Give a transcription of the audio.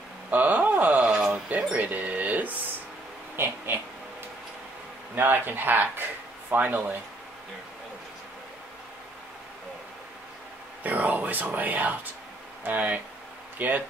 Oh, there it is. Now I can hack. Finally. There's always a way out. There's always a way out. Alright. Get